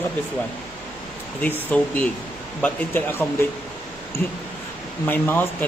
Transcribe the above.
At this one. This is so big, but it can accommodate my mouth can.